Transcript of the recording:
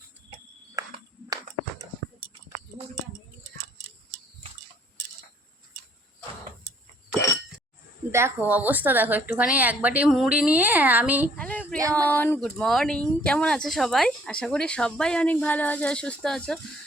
দেখো অবস্থা দেখো, একটুখানি এক বাটি মুড়ি নিয়ে আমি। Hello everyone, good morning. কেমন আছো সবাই? আশা করি সবাই অনেক ভালো আছো, সুস্থ আছো।